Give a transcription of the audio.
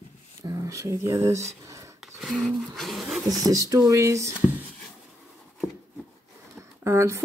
I'll show you the others. This is his stories. And